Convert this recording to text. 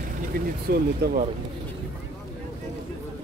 Некондиционный товар.